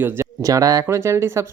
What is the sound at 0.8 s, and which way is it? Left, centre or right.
Speech, right.